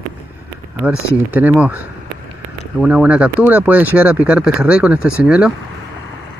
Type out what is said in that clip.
A ver si tenemos alguna buena captura. Puede llegar a picar pejerrey con este señuelo.